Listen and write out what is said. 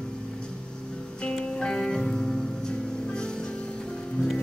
(no speech)